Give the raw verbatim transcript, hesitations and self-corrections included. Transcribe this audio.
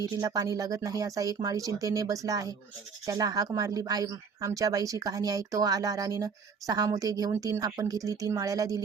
विहिरीला पाणी लागत नाही असा एक माळी चिंतेने बसला आहे. त्याला हाक मारली. आमच्या बाईची कहाणी ऐक. तो आला. राणीनं सहा मोती घेऊन तीन आपण घेतली, तीन माळ्याला दिली.